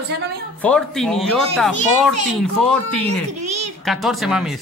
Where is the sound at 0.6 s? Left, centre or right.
Centre.